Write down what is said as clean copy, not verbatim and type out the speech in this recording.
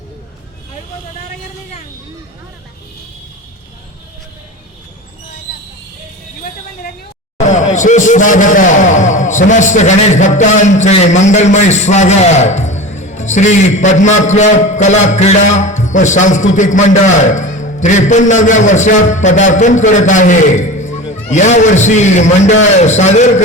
सुस्वागत. समस्त गणेश भक्तांचे मंगलमय स्वागत. श्री पद्मा क्लब कला क्रीडा व सांस्कृतिक मंडळ 53व्या वर्षात पदार्पण करत आहे. या वर्षी मंडळ सादर.